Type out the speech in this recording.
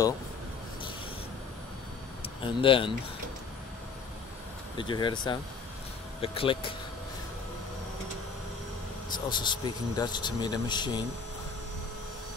And then, did you hear the sound? The click. It's also speaking Dutch to me, the machine.